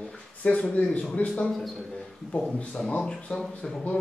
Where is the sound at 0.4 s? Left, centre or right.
Left.